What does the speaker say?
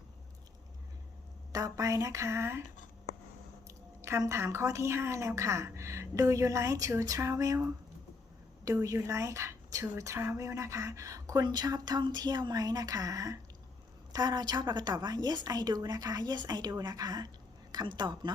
ต่อไปนะคะคำถามข้อที่ 5 แล้วค่ะ Do you like to travel? Do you like to travel นะคะคุณชอบท่องเที่ยวไหมนะคะถ้าเราชอบเราก็ตอบว่า Yes, I do นะคะ Yes, I do นะคะคำตอบเนาะ